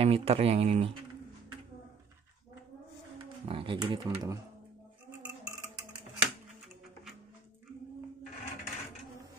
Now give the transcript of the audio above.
Emitter yang ini nih. Nah, kayak gini teman-teman.